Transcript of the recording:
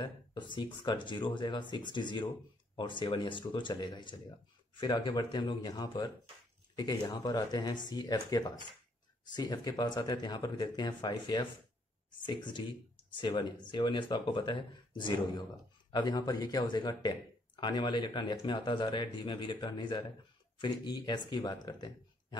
है तो 6 का 0 हो जाएगा, 6d 0 और 7s2 तो चलेगा ही चलेगा। फिर आगे बढ़ते हैं हम लोग यहाँ पर, ठीक है, यहाँ पर आते हैं CF के पास। CF के पास आते हैं तो यहाँ पर भी देखते हैं 5f 6d 7s, 7s तो आपको पता है 0 ही होगा। अब यहाँ पर ये क्या हो जाएगा 10, आने वाले इलेक्ट्रॉन F में आता जा रहा है, D में भी इलेक्ट्रॉन नहीं जा रहा है। फिर ES की बात करते हैं, यहाँ।